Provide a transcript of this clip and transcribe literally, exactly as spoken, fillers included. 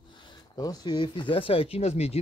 Então se fizer certinho nas medidas,